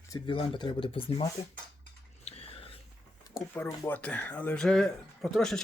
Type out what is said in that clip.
Ці дві лампи треба буде познімати. Купа роботи, але вже потрошечки.